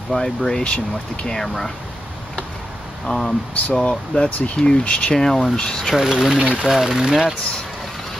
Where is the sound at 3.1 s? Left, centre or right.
Centre.